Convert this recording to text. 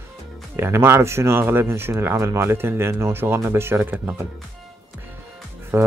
يعني ما اعرف شنو اغلبهن، شنو العمل مالتهن، لأنه شغلنا بس شركة نقل.